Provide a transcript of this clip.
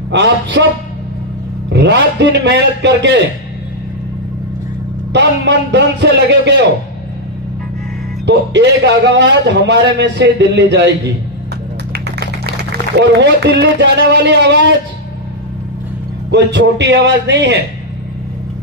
आप सब रात दिन मेहनत करके तन मन धन से लगे गए हो, तो एक आवाज हमारे में से दिल्ली जाएगी और वो दिल्ली जाने वाली आवाज कोई छोटी आवाज नहीं है।